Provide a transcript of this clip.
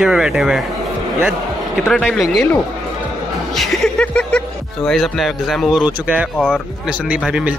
में बैठे हुए हैं यार, कितना टाइम लेंगे ये लोग। तो गाइस अपना एग्जाम ओवर हो चुका है और अपने संदीप भाई भी मिल।